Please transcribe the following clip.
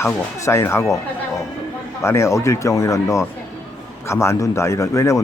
하고 사인하고 만약에 어길 경우에는 너 가만 안 둔다 이런. 왜냐면.